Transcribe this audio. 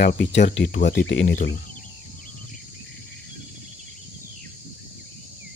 Pijer di dua titik ini dulur.